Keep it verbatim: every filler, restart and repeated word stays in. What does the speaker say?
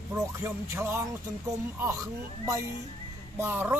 ព្រោះខ្ញុំឆ្លងសង្គមអស់បីបារ។